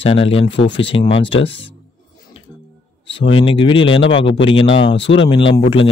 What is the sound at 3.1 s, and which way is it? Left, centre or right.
Speech, left.